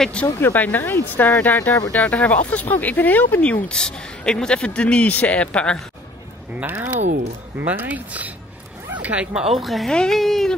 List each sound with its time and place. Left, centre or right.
0.0 s speech: centre
0.4 s speech: left
6.6 s speech: right
9.4 s speech: centre